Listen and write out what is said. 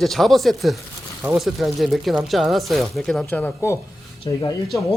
이제 자버 세트가 이제 몇 개 남지 않았어요. 몇 개 남지 않았고 저희가 1.5